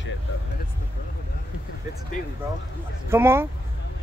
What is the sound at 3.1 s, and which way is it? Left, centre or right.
Speech, centre.